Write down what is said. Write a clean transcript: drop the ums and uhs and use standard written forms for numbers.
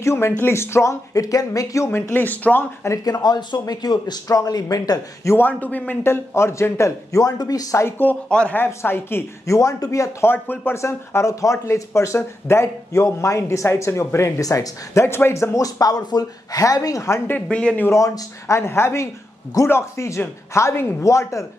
You mentally strong, it can make you mentally strong, and it can also make you strongly mental. You want to be mental or gentle? You want to be psycho or have psyche? You want to be a thoughtful person or a thoughtless person? That your mind decides and your brain decides. That's why it's the most powerful. Having 100 billion neurons and having good oxygen, having water.